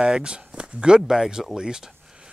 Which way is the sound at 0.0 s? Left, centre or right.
Centre.